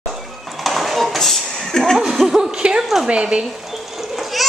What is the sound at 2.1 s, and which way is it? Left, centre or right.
Chuckle, centre.